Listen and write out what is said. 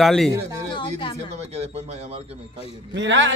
Dale. Mire, mire, diciéndome que después me va a llamar que me calle. Mira.